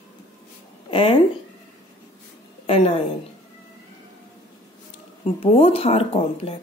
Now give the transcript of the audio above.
and anion, both are complex.